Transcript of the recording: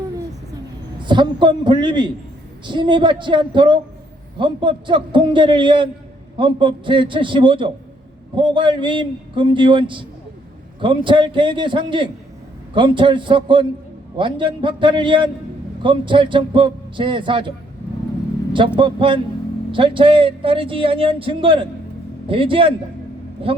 삼권 분립이 침해받지 않도록 헌법적 통제를 위한 헌법 제75조 포괄위임 금지 원칙, 검찰개혁의 상징, 검찰 수사권 완전 박탈을 위한 검찰청법 제4조, 적법한 절차에 따르지 아니한 증거는 배제한다.